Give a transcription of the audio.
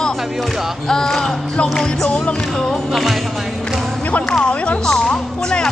ถ่ายวิดีโออยู่เหรอ เออลง YouTube ลง YouTube ทำไมทำไม มีคนขอ มีคนขอ พูดเลยกับ